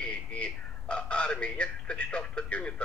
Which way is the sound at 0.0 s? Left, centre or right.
Left.